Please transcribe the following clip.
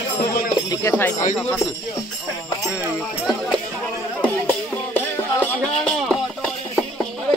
ଟିକେ ସାଇଡ।